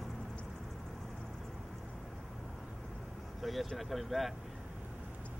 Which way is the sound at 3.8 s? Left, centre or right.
Centre.